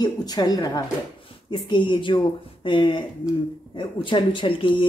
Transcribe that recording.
ये उछल रहा है, इसके ये जो उछल उछल के ये।